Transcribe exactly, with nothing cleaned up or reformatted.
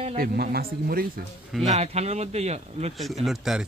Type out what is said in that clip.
এই মাছি কি মরে গেছে? না, ঠান্ডার মধ্যে ইয়ে লড়তে লড়তে।